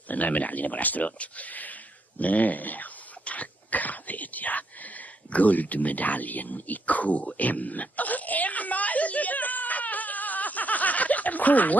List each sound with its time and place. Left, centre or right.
0.1 s speech: left
7.3 s wail: left